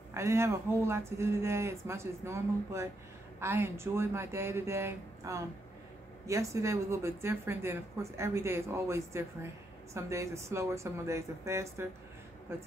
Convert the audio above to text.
I didn't have a whole lot to do today, as much as normal, but I enjoyed my day today. Yesterday was a little bit different. Then, of course, every day is always different. Some days are slower, some days are faster. But